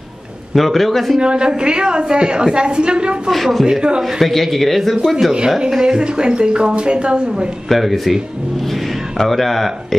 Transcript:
No lo creo casi. No lo creo, o sea, sí lo creo un poco, pero... Es que hay que creerse el cuento. Sí, hay que creerse el cuento y con fe todo se puede. Claro que sí. Ahora,